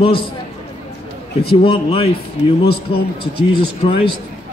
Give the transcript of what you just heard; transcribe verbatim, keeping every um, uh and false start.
Must, if you want life, you must come to Jesus Christ.